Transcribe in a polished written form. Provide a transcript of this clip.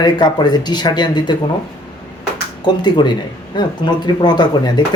এই কাপড়ে যে টি শার্ট দিতে কোনো কমতি করি নাই, হ্যাঁ, কোনো কৃপণতা করি নাই। দেখতে।